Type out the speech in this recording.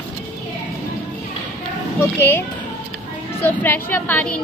Okay, so fresher party.